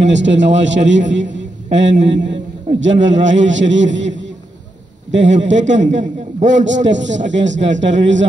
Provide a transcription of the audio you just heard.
Minister Nawaz Sharif and General Raheel Sharif, they have taken bold steps against the terrorism.